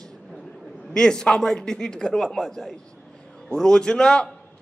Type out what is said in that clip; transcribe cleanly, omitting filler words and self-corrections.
બે સામાયિક ડિલીટ કરવામાં જાય છે રોજના.